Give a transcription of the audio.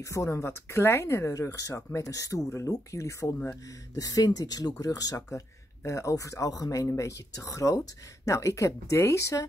Voor een wat kleinere rugzak met een stoere look. Jullie vonden de vintage look rugzakken over het algemeen een beetje te groot. Nou, ik heb deze.